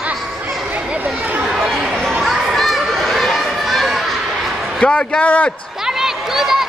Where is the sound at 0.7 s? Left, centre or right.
Right.